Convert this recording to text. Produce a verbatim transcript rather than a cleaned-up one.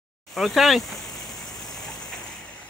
Okay.